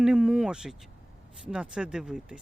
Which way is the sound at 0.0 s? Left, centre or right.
Centre.